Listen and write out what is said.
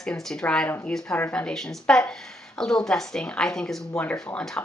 Skin's too dry, I don't use powder foundations, but a little dusting I think is wonderful on top.